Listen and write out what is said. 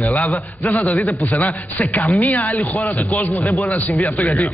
Ελλάδα, δεν θα τα δείτε πουθενά. Σε καμία άλλη χώρα του κόσμου δεν μπορεί να συμβεί αυτό, γιατί.